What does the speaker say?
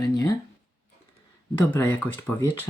Dobra jakość powietrza.